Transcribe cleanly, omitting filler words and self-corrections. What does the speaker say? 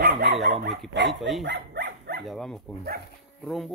Mire, ya vamos equipaditos ahí. Ya vamos con rumbo.